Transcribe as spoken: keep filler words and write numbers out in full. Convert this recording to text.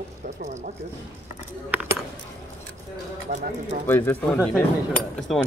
That's where my mark is. My math is wrong. Wait, is this the one he made? This the one.